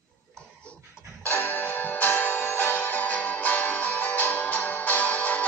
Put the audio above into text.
(no speech)